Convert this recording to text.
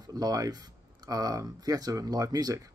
live theatre and live music.